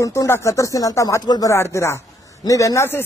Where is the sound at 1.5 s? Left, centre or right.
Left.